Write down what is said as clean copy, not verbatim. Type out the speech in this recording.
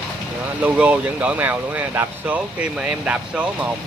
Đó, logo vẫn đổi màu luôn ha. Đạp số, khi mà em đạp số 1.